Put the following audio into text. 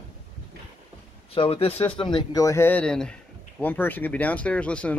So with this system, they can go ahead and one person can be downstairs listening